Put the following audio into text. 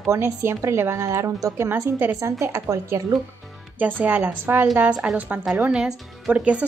Tacones siempre le van a dar un toque más interesante a cualquier look, ya sea a las faldas, a los pantalones, porque estos